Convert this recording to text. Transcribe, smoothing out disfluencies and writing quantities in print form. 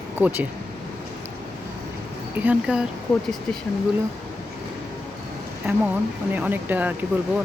কোচে। এখানকার কোচ স্টেশনগুলো এমন, মানে অনেকটা কি বলবো,